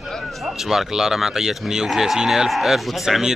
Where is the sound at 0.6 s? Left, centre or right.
Centre.